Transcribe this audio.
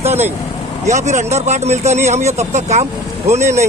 नहीं या फिर अंडरपास मिलता नहीं, हम ये तब तक काम होने नहीं।